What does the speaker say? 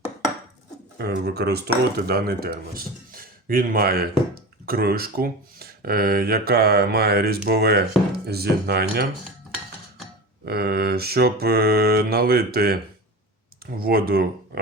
використовувати даний термос. Він має кришку, яка має різьбове з'єднання. Щоб налити воду.